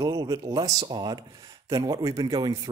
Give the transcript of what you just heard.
A little bit less odd than what we've been going through.